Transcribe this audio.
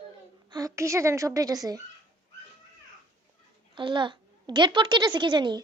হ্যাঁ, কিসে জানি সব দিতেছে। আল্লাহ, গেট পট কেটেছে কে জানি।